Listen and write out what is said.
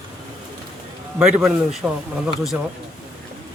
బయటపడిన విషయం మనందరం చూసాము.